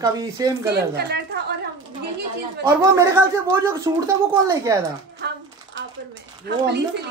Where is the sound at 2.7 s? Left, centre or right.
Centre.